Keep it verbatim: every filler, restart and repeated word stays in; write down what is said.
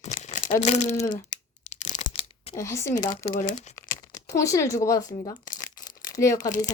네, 했습니다. 그거를 통신을 주고받았습니다. 레어 카드.